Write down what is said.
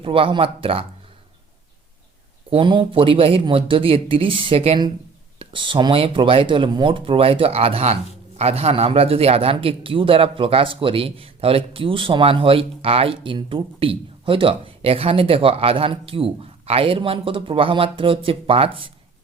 প্রবাহ মাত্রা কোনো পরিবাহীর মধ্য দিয়ে 30 সেকেন্ড সময়ে প্রবাহিত হলে মোট প্রবাহিত আধান আমরা যদি আধানকে কিউ দ্বারা প্রকাশ করি, তাহলে কিউ সমান হয় I into T, হয়তো। এখানে দেখো, আধান কিউ, আয়ের মান কত? প্রবাহ মাত্রা হচ্ছে 5।